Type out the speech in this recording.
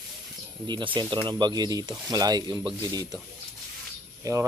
Hindi na sentro ng bagyo dito. Malayo yung bagyo dito. Pero